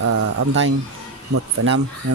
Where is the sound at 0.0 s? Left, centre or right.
Right.